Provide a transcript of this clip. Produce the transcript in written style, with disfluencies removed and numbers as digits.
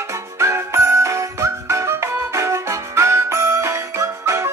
(no speech)